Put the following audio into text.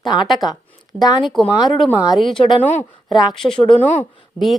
తాటక. దాని కుమారుడు మారీచుడను రాక్షసుడును.